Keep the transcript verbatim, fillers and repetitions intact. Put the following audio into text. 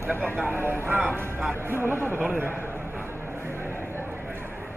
แล้วก็การมองข้ามการ 你我拢做不到来的。